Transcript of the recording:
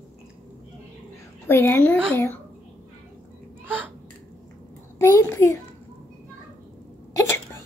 Wait, I know there. Baby. It's a baby.